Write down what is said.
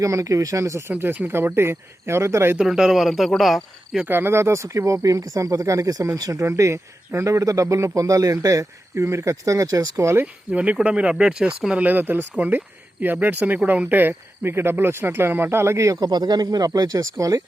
మనకి ఈ విషయాన్ని స్పష్టం చేసింది. కాబట్టి ఎవరైతే రైతులు ఉంటారో వారంతా కూడా ఈ యొక్క అన్నదాత సుఖీభవ పిఎం కిసాన్ పథకానికి సంబంధించినటువంటి రెండో విడత డబ్బులను పొందాలి అంటే ఇవి మీరు ఖచ్చితంగా చేసుకోవాలి. ఇవన్నీ కూడా మీరు అప్డేట్ చేసుకున్నారా లేదా తెలుసుకోండి. ఈ అప్డేట్స్ అన్ని కూడా ఉంటే మీకు డబ్బులు వచ్చినట్లు అనమాట. అలాగే ఈ యొక్క పథకానికి మీరు అప్లై చేసుకోవాలి.